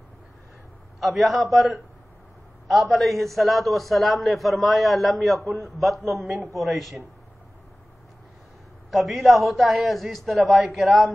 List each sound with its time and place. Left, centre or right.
0.9 s a man's voice: centre
8.9 s a man's voice: centre